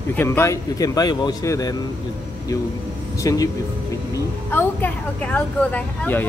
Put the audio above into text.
You can buy a voucher, then you change it with me. Okay, I'll go there. I'll